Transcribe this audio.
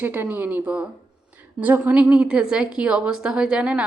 সেটা নিয়ে নিব। যখনই নিতে যাই কি অবস্থা হয় জানেন?